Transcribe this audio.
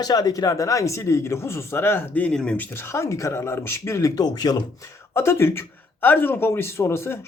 Aşağıdakilerden hangisiyle ilgili hususlara değinilmemiştir? Hangi kararlarmış? Birlikte okuyalım. Atatürk Erzurum Kongresi sonrası